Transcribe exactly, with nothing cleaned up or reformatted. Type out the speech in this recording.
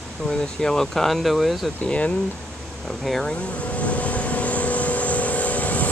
Where this yellow condo is at the end of Herring.